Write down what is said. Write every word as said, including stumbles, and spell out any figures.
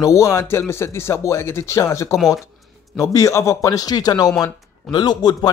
No one tell me said this a boy I get a chance to come out. No be havoc on the street now, man. No look good on.